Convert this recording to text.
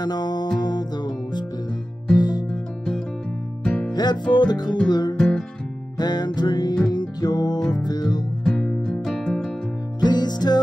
All those bills. Head for the cooler and drink your fill. Please tell.